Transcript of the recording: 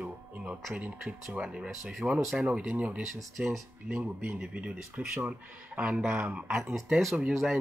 You know, trading crypto and the rest. So if you want to sign up with any of these exchange, link will be in the video description. And in terms of user